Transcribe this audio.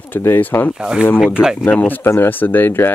Today's hunt, and then we'll spend the rest of the day dragging.